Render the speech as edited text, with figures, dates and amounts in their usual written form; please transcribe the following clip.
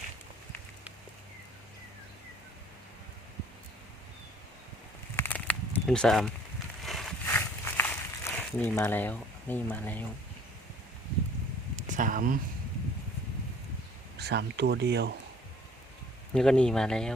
เป็นสาม นี่มาแล้ว นี่มาแล้ว สาม สามตัวเดียว นี่ก็นี่มาแล้ว